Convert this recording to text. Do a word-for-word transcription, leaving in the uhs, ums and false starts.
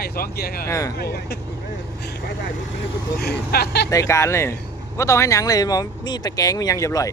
สองเกียร์ เออ ได้การเลยว่าต้องให้หยังเลยหมอมีตะแกรงมีหยังเรียบร้อย